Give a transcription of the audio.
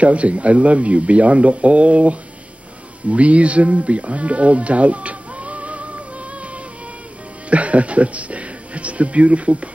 Shouting, I love you, beyond all reason, beyond all doubt. That's the beautiful part.